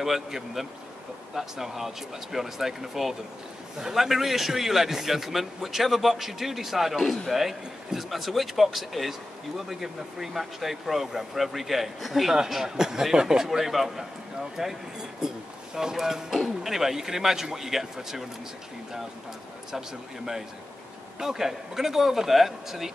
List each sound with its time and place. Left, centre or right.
0.0 s a man's voice: centre
21.2 s speech: centre